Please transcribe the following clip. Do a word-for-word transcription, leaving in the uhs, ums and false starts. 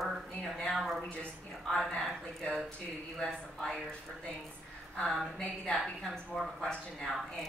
You know, now where we just, you know, automatically go to U S suppliers for things, um, maybe that becomes more of a question now. And